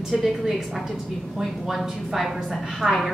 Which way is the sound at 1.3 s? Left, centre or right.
Centre.